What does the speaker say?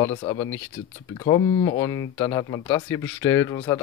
War das aber nicht zu bekommen und dann hat man das hier bestellt und es hat